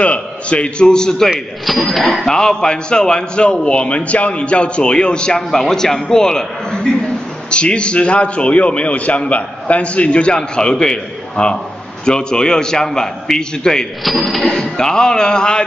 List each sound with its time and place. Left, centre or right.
0.0 s speech: left
1.7 s a man's voice: centre